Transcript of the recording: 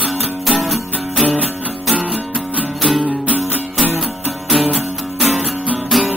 (no speech)